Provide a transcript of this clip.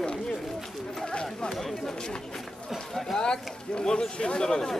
Так. Можно чуть в сторону?